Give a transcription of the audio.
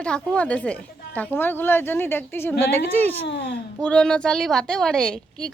ঠাকুমা দেশে ঠাকুমার গুলো ওই জন্যই দেখতে সুন্দর, দেখেছিস? পুরনো চালি ভাতে বাড়ে কি।